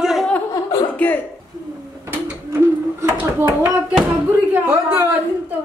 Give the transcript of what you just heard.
Gey. Abo, waa kana guriga. Hoodo.